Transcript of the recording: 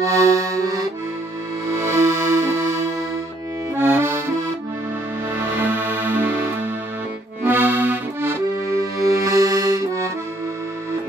(no speech)